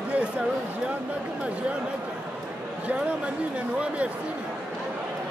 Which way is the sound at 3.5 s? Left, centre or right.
Centre.